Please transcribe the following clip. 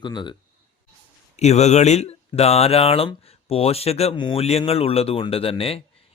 ഇവകളിൽ ധാരാളം പോഷക മൂല്യങ്ങൾ ഉള്ളതുകൊണ്ട് തന്നെ.